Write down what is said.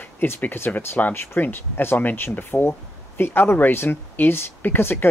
is because of its large print, as I mentioned before. The other reason is because it goes